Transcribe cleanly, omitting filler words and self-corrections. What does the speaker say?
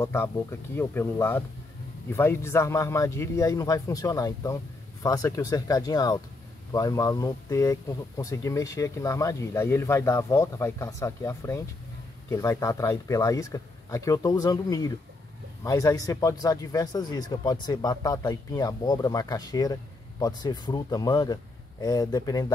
Botar a boca aqui ou pelo lado e vai desarmar a armadilha e aí não vai funcionar. Então faça aqui o cercadinho alto, para o animal não conseguir mexer aqui na armadilha. Aí ele vai dar a volta, vai caçar aqui à frente, que ele vai estar atraído pela isca. Aqui eu estou usando milho, mas aí você pode usar diversas iscas. Pode ser batata, aipim, abóbora, macaxeira, pode ser fruta, manga, dependendo.